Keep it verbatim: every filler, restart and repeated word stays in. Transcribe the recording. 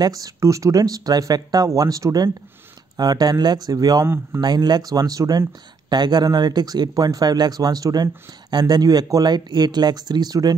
Lakhs, two students, Trifecta one student, uh, ten lakhs, Vyom nine lakhs, one student, Tiger Analytics eight point five lakhs, one student, and then you Accolite eight lakhs, three student.